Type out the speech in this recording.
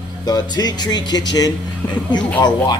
The Tea Tree Kitchen, and you are watching.